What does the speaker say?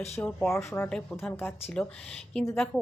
ওর পড়াশোনাটাই প্রধান কাজ ছিল। কিন্তু দেখো।